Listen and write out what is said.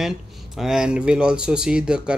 And we'll also see the